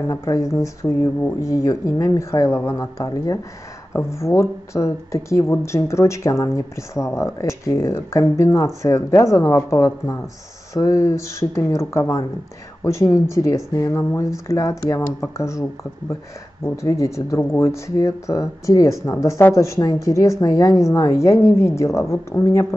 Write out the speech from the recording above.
Произнесу ее имя, Михайлова Наталья. Вот такие вот джемперочки она мне прислала. Комбинация вязаного полотна с сшитыми рукавами. Очень интересные, на мой взгляд. Я вам покажу, как бы, вот видите, другой цвет. Интересно, достаточно интересно. Я не знаю, я не видела. Вот у меня